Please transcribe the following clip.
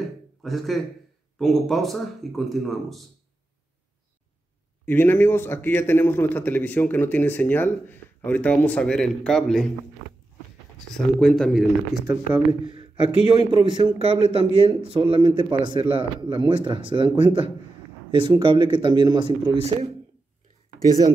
Así es que pongo pausa y continuamos. Y bien amigos, aquí ya tenemos nuestra televisión que no tiene señal. Ahorita vamos a ver el cable. Si se dan cuenta, miren, aquí está el cable. Aquí yo improvisé un cable también solamente para hacer la muestra. ¿Se dan cuenta? Es un cable que también más improvisé, que es de